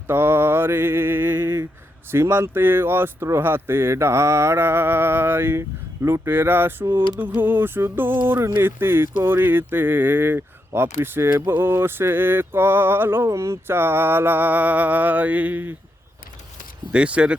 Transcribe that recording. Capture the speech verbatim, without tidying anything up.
তরে। সীমান্তে অস্ত্র হাতে দাঁড়াই, লুটেরা সুদ ঘুষ দুর্নীতি করিতে অফিসে বসে কলম চালাই। দেশের।